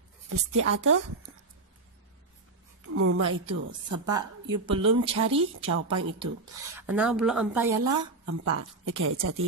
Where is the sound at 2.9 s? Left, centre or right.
Right.